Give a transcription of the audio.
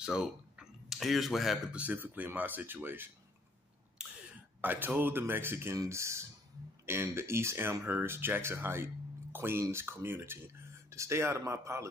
So here's what happened specifically in my situation. I told the Mexicans in the East Elmhurst, Jackson Heights, Queens community to stay out of my politics.